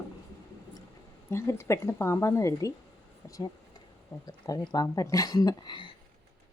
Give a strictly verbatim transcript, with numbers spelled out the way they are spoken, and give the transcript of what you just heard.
ഞാൻ കരുതി പെട്ടെന്ന് പാമ്പാന്ന് കരുതി, പക്ഷേ കർത്താവേ, പാമ്പല്ലായിരുന്നു.